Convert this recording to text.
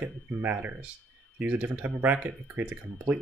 Matters. If you use a different type of bracket, it creates a completely